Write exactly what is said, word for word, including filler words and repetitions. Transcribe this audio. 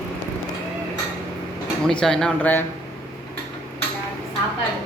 மோனிஷா, என்ன பண்ணுற? சாப்பாடு.